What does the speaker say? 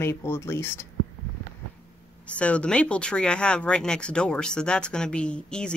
Maple at least. So the maple tree I have right next door, so that's going to be easy.